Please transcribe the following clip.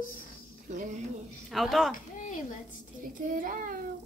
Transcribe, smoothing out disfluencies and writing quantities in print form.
አውጣ። Okay, let's take it out.